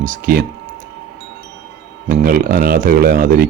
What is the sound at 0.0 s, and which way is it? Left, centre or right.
Speech, right.